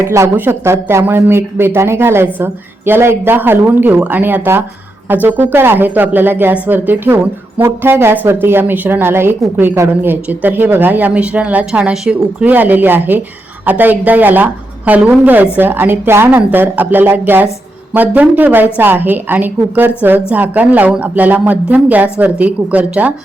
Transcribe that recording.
लागू शकतात, त्यामुळे मीठ बेताने घालायचं. याला एकदा हलवून घेऊ आणि आता हा जो कुकर आहे तो आपल्याला गॅसवरती ठेवून मोठ्या गॅसवरती या मिश्रणाला एक उकळी काढून घ्यायची. तर हे बघा, या मिश्रणाला छान अशी उकळी आलेली आहे. आता एकदा याला हलवून घ्यायचं आणि त्यानंतर आपल्याला गॅस मध्यम ठेवायचा आहे आणि कुकरचं झाकण लावून आपल्याला मध्यम गॅसवरती कुकरच्या.